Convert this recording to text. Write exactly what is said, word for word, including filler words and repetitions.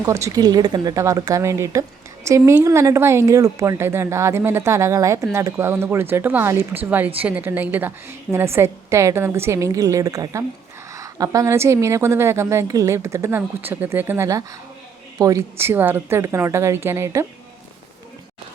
കുറച്ച് കിള്ളി എടുക്കുന്നുണ്ട് കേട്ടോ വറുക്കാൻ വേണ്ടിയിട്ട്. ചെമ്മീൻ കിള്ളാനായിട്ട് ഭയങ്കര എളുപ്പമുണ്ട്. ഇത് കണ്ടോ, ആദ്യം എന്റെ തല കളയ, പിന്നെ നടുക്കുഭാഗം ഒന്ന് പൊളിച്ചിട്ട് വാലി പിടിച്ച് വലിച്ച് കഴിഞ്ഞിട്ടുണ്ടെങ്കിൽ ഇതാ ഇങ്ങനെ സെറ്റായിട്ട് നമുക്ക് ചെമ്മീൻ കിള്ളി എടുക്കാം കേട്ടോ. അപ്പോൾ അങ്ങനെ ചെമ്മീനൊക്കെ ഒന്ന് വേഗം വേഗം കിള്ളി എടുത്തിട്ട് നമുക്ക് ഉച്ചക്കത്തേക്ക് നല്ല പൊരിച്ച് വറുത്തെടുക്കണം കേട്ടോ കഴിക്കാനായിട്ട്.